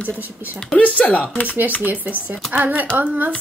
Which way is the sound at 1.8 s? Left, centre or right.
Right.